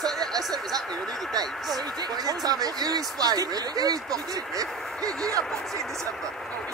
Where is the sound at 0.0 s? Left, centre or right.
Right.